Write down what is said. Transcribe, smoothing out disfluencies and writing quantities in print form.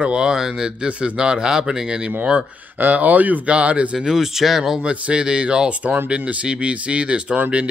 Ottawa and that this is not happening anymore. All you've got is a news channel. Let's say they all stormed into CBC, they stormed into